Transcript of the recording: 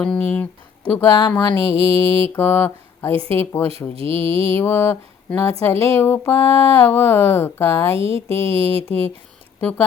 तुका म्हणे एक ऐसे पशुजीव नचले उपाव काही तेथे. तुका.